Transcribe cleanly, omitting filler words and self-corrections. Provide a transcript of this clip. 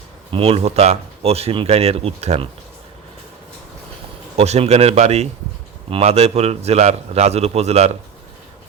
মূল হোতা অসীম গাইনের উত্থান। অসীম গাইনের বাড়ি মাদারীপুর জেলার রাজৈর উপজেলার।